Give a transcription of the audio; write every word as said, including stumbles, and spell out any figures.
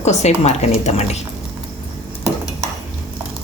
కొద్దిసేపు మరగనిద్దామండి.